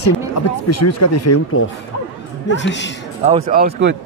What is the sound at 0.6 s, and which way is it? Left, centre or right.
Speech, left.